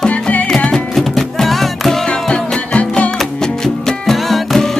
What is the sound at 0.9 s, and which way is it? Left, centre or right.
Music, centre.